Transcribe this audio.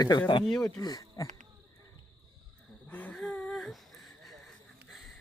ഇറങ്ങിയേ പറ്റുള്ളൂ.